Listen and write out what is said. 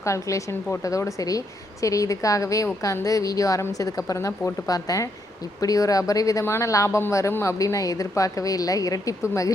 Calculation போட்டதோடு சரி. சரி, இதுக்காகவே உட்காந்து வீடியோ ஆரம்பித்ததுக்கப்புறம் தான் போட்டு பார்த்தேன். இப்படி ஒரு அபரிவிதமான லாபம் வரும் அப்படின்னு நான் எதிர்பார்க்கவே இல்லை. இரட்டிப்பு மகிழ்ச்சி.